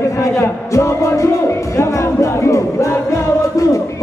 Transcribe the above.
Saja. Lopot bro, jangan belagu, laga.